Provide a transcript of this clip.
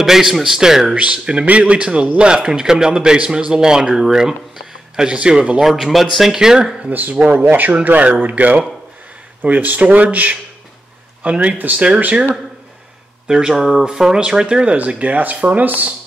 The basement stairs, and immediately to the left when you come down the basement is the laundry room. As you can see, we have a large mud sink here, and this is where a washer and dryer would go. And we have storage underneath the stairs here. There's our furnace right there. That is a gas furnace.